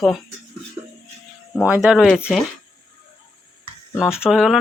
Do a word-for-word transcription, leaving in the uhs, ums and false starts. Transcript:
ময়দা রয়েছে, নষ্ট হয়ে গেল।